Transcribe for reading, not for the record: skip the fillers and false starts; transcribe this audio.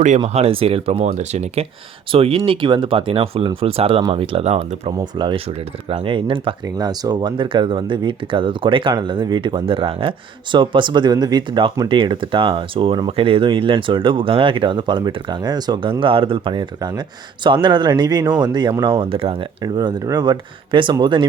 உடைய Mahanadi serial promo வந்துருச்சு இன்றைக்கி. ஸோ இன்றைக்கி வந்து பார்த்தீங்கன்னா full and full Saradamma வீட்டில் தான் வந்து ப்ரொமோ ஃபுல்லாகவே ஷூட் எடுத்துருக்காங்க. என்னென்னு பார்க்குறீங்களா? ஸோ வந்திருக்கிறது வந்து வீட்டுக்கு, அதாவது கொடைக்கானல்லேருந்து வீட்டுக்கு வந்துடுறாங்க. ஸோ பசுபதி வந்து வீட்டு டாக்குமெண்ட்டே எடுத்துட்டான். ஸோ நம்ம கையில் எதுவும் இல்லைன்னு சொல்லிட்டு கங்கா கிட்ட வந்து புலம்பிட்டு இருக்காங்க. ஸோ கங்கா ஆறுதல் பண்ணிட்டு இருக்காங்க. ஸோ அந்த நேரத்தில் நிவீனும் வந்து யமுனாவும் வந்துடுறாங்க. ரெண்டு பேரும் வந்துட்டு பட் பேசும்போது.